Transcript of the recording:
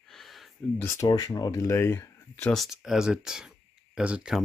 distortion or delay, just as it comes.